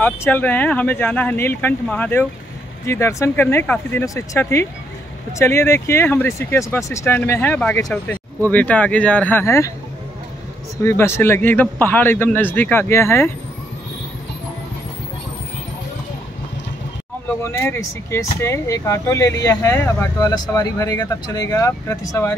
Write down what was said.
आप चल रहे हैं, हमें जाना है नीलकंठ महादेव जी दर्शन करने, काफ़ी दिनों से इच्छा थी। तो चलिए देखिए, हम ऋषिकेश बस स्टैंड में हैं, अब आगे चलते हैं। वो बेटा आगे जा रहा है, सभी बसें लगी, एकदम पहाड़ एकदम नज़दीक आ गया है। हम लोगों ने ऋषिकेश से एक ऑटो ले लिया है। अब ऑटो वाला सवारी भरेगा तब चलेगा। प्रति सवारी।